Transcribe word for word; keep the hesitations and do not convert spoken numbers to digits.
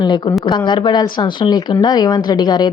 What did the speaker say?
లేకుండా, కంగారు పడాల్సిన అవసరం లేకుండా రేవంత్ రెడ్డి గారు.